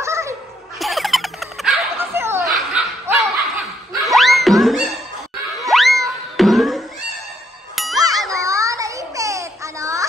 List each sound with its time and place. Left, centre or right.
0.0 s music: centre
0.7 s dog: centre
2.5 s laughter: centre
4.0 s music: centre
7.9 s a sound: centre